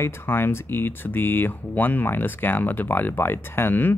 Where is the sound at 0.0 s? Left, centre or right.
Left.